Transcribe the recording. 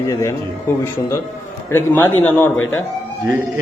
এই যে দেন, খুবই সুন্দর। এটা কি মাদি না নর ভাই এটা? জি।